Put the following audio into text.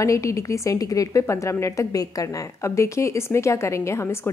180 degree centigrade पे 15 minute तक bake करना है। अब देखिए इसमें क्या करेंगे, हम इसको।